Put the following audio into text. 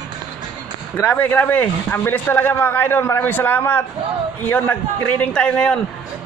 Grabe, grabe. Ang bilis talaga mga ka-idol. Maraming salamat. Iyon, nag-reading tayo ngayon.